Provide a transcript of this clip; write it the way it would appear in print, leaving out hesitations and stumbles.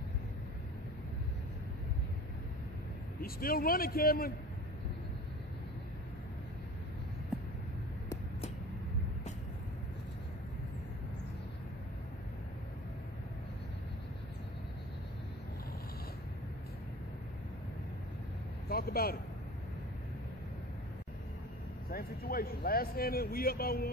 He's still running, Cameron. Talk about it. Same situation. Last inning, we up by one.